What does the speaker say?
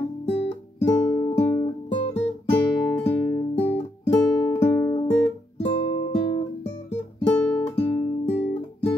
(no speech)